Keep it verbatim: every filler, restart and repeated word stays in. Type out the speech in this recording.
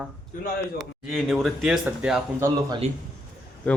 जी निवृत्ती आहे सध्या, आपण चाललो खाली.